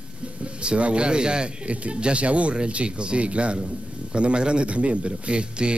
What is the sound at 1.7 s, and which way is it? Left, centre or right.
A man's voice, right.